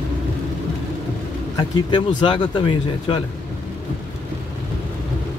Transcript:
Aqui temos água também, gente, olha.